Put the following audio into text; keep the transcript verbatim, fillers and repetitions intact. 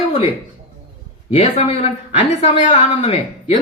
లేదు. ఏ సమయంలో అన్ని సమయాలు ఆనందమే.